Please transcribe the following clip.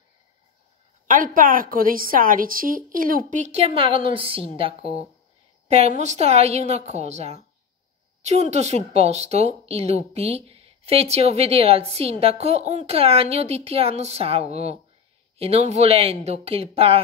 Al Parco dei Salici i lupi chiamarono il sindaco per mostrargli una cosa. Giunto sul posto, i lupi fecero vedere al sindaco un cranio di tirannosauro e non volendo che il